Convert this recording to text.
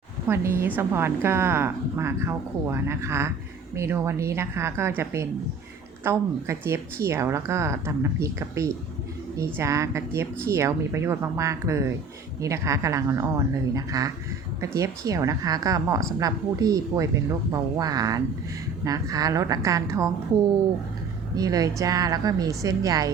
วันนี้สมพรก็มาเข้าครัวนะคะ เมนูวันนี้นะคะก็จะเป็น ต้มกระเจี๊ยบเขียวแล้วก็ตำน้ำพริกกะปิ นี่จ้ากระเจี๊ยบเขียวมีประโยชน์มากๆเลย นี่นะคะกำลังอ่อนๆเลยนะคะ กระเจี๊ยบเขียวนะคะ ก็เหมาะสำหรับผู้ที่ป่วยเป็นโรคเบาหวาน นะคะลดอาการท้องผูก นี่เลยจ้าแล้วก็มีเส้นใย